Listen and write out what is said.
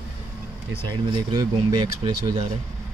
ये साइड में देख रहे हो बॉम्बे एक्सप्रेस वे जा रहा है।